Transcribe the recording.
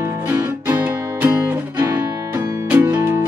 (no speech)